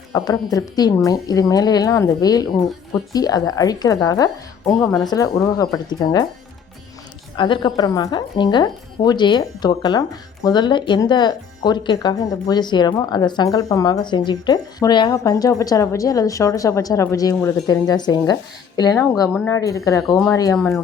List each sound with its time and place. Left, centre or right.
0.1 s a woman's voice: centre
7.3 s a woman's voice: centre